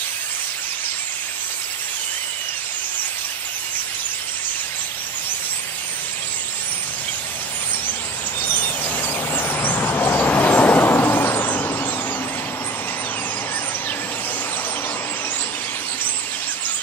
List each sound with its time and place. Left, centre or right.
8.9 s vehicle: left